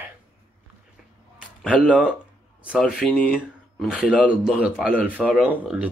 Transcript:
هلا صار فيني من خلال الضغط على الفارة اللي.